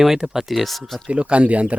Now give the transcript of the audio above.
మేమైతే పత్తి చేస్తాం. పత్తిలో కంది అంతర.